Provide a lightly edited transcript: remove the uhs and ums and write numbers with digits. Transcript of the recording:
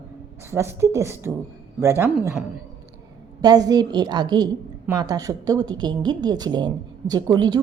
স্বস্তিতেস্তু ব্রজাম্যহম। ব্যাসদেব এর আগেই মাতা সত্যবতীকে ইঙ্গিত দিয়েছিলেন যে কলিযুগ।